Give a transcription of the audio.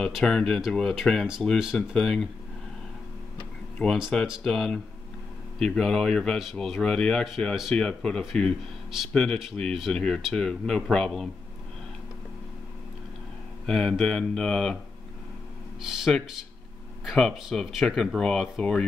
turned into a translucent thing. Once that's done, you've got all your vegetables ready. Actually, I see I put a few spinach leaves in here too, no problem. And then 6 cups of chicken broth, or